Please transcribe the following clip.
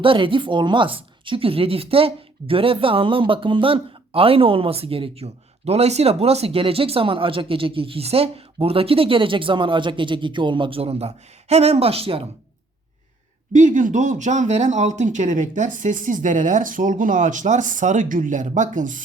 Redif olmaz. Çünkü redifte görev ve anlam bakımından aynı olması gerekiyor. Dolayısıyla burası gelecek zaman acak ecek eki ise buradaki de gelecek zaman acak ecek eki olmak zorunda. Hemen başlayalım. Bir gün doğup can veren altın kelebekler, sessiz dereler, solgun ağaçlar, sarı güller. Bakın.